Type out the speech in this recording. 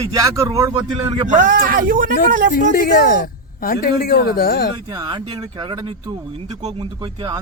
ಯಾಕೆ ರೋಡ್ ಗೊತ್ತಿಲ್ಲ ನನಗೆ. ತಿಂಡಿಗೆ ಆಂಟಿ ಅಂಗಡಿಗೆ ಹೋಗೋದಾ? ಆಂಟಿ ಅಂಗಡಿ ಕೆಳಗಡೆ ನಿಂತು ಹಿಂದಕ್ಕೆ ಹೋಗಿ ಮುಂದಕ್ಕೆ ಹೋಯ್ತೀಯ.